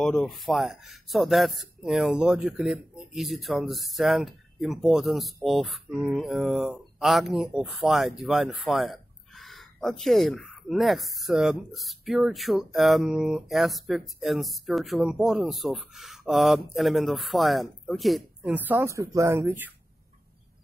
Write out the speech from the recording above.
of fire. So that's logically easy to understand importance of Agni, of fire, divine fire. Okay, next, spiritual aspect and spiritual importance of element of fire. Okay, in Sanskrit language,